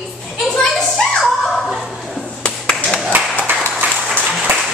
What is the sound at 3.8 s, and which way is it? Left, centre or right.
Applause, right.